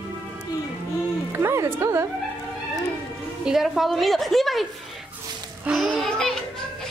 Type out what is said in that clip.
Come on, let's go though. You got to follow me though. Levi!